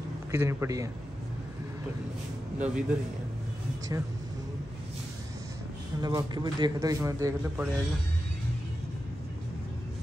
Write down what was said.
कितनी पड़ी है? नवी इधर ही है। अच्छा, मतलब बाकी भी देख तो इसमें देख ले पड़े है।